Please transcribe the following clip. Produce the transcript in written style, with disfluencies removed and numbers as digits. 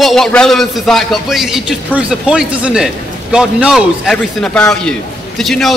What relevance has that got? But it just proves the point, doesn't it? God knows everything about you. Did you know